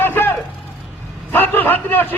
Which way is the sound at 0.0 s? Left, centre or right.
Left.